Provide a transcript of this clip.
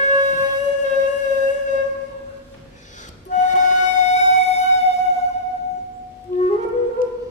(no speech)